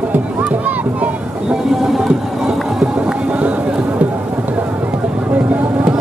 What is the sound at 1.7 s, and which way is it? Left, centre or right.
Boat, centre.